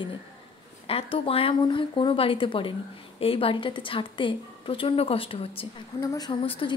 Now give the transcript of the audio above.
এত মায়া মনে হয় কোনো বাড়িতে পড়েনি, এই বাড়িটাতে ছাড়তে প্রচণ্ড কষ্ট হচ্ছে। এখন আমার সমস্ত।